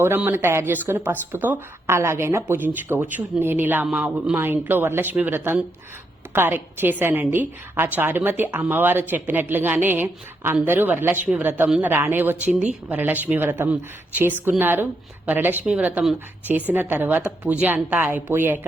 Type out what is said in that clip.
గౌరమ్మను తయారు చేసుకుని పసుపుతో అలాగైనా పూజించుకోవచ్చు. నేను ఇలా మా ఇంట్లో వరలక్ష్మి వ్రతం చేశానండి. ఆ చారుమతి అమ్మవారు చెప్పినట్లుగానే అందరూ వరలక్ష్మి వ్రతం రానే వచ్చింది. వరలక్ష్మి వ్రతం చేసుకున్నారు. వరలక్ష్మి వ్రతం చేసిన తర్వాత పూజ అంతా అయిపోయాక.